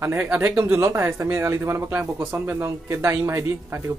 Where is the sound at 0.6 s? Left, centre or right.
Right.